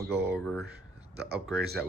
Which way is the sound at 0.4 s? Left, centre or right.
Centre.